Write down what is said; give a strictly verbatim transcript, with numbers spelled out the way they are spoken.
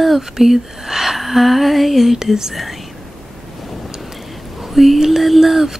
Love be the higher design. We let love.